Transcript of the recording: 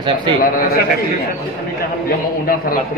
Resepsi. Resepsi. Dia mau undang 100.